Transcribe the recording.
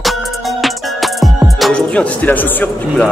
Aujourd'hui, on a testé la chaussure, du coup la